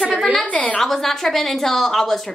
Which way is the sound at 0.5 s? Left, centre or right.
Left.